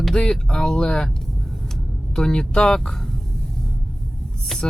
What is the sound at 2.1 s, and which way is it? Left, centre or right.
Speech, centre.